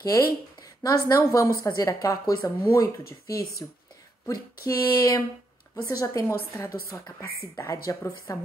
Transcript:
Ok? Nós não vamos fazer aquela coisa muito difícil, porque você já tem mostrado a sua capacidade, a prof está